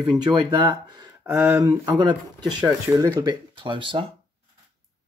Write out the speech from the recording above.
You've enjoyed that. I'm going to just show it to you a little bit closer.